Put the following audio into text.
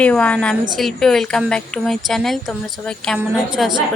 Everyone, আমি Shilpi, welcome back to my channel. তোমরা সবাই কেমন আছো? আশা করি।